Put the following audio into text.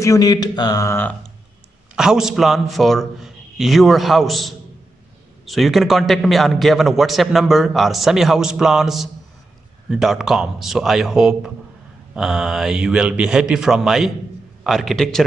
If you need house plan for your house, so you can contact me on given WhatsApp number or samihouseplans.com. So I hope you will be happy from my architecture.